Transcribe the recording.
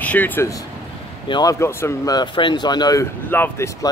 Shooters. You know, I've got some friends I know love this place.